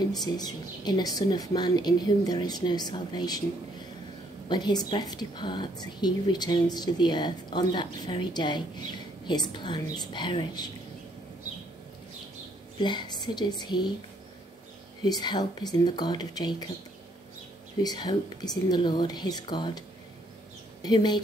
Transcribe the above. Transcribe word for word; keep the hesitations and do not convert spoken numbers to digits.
Princes in a son of man in whom there is no salvation. When his breath departs, he returns to the earth. On that very day his plans perish. Blessed is he whose help is in the God of Jacob, whose hope is in the Lord his God, who made